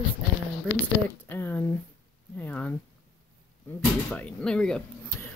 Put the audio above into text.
And broomstick and hang on, beautifying. There we go.